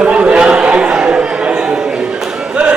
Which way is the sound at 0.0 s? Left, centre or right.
Right.